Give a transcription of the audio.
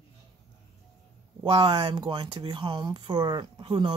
While I'm going to be home for who knows.